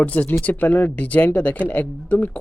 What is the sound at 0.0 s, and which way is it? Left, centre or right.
Speech, left.